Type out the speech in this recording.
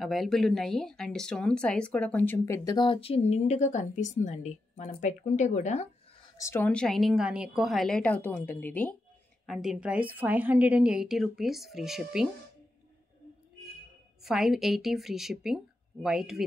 Available ఉన్నాయి. And stone size కూడా కొంచెం పెద్దగా వచ్చి నిండుగా కనిపిస్తుందండి. మనం పెట్టుకుంటే కూడా స్టోన్ షైనింగ్ కానీ ఎక్కువ హైలైట్ అవుతూ ఉంటుంది ఇది. అండ్ దీని price ₹580 free shipping, 580 free shipping, white with.